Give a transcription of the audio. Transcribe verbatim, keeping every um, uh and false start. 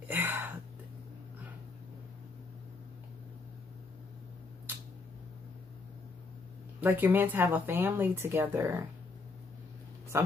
Like you're meant to have a family together. Some